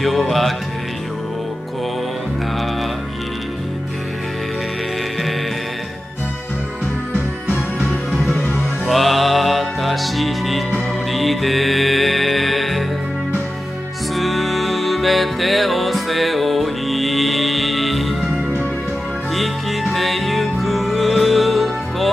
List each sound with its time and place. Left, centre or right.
0.0 s music: centre
7.4 s music: centre
8.4 s music: left
8.8 s music: centre
14.1 s music: centre
19.3 s music: centre